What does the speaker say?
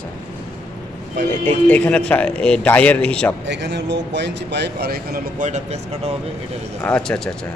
এখানে ডাইয়ের হিসাব। এখানে হলো কয় ইঞ্চি পাইপ আর এখানে হলো কয়টা পেঁচ কাটা হবে, এটা। আচ্ছা আচ্ছা আচ্ছা।